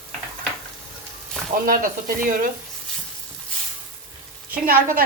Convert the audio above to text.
Onları da soteliyoruz. Şimdi arkadaşlar.